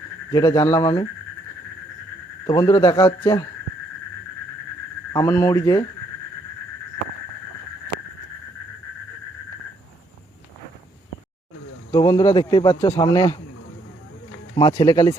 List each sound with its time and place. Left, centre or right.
0.3 s speech: centre
2.5 s speech: centre
5.1 s speech: centre
11.9 s speech: centre
14.5 s speech: centre